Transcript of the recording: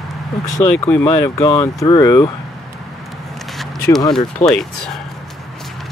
Looks like we might have gone through 200 plates.